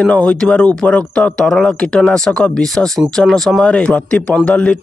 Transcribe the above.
ହୋଇଥିବାରୁ ଉପରୋକ୍ତ ତରଳ କୀଟନାଶକ ବିଷ ସିଞ୍ଚନ ସମୟରେ ପ୍ରତି 15 ଲିଟର।